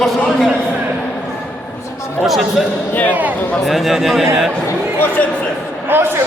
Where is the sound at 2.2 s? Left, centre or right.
Centre.